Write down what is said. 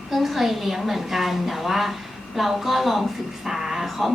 เพิ่งเคยเลี้ยงเหมือนกัน แต่ว่าเราก็ลองศึกษาข้อ